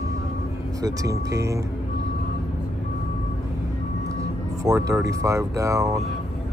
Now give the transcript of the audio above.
15 ping, 435 down.